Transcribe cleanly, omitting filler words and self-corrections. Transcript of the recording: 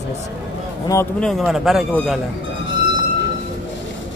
16 millionga mana baraka bo'lganlar.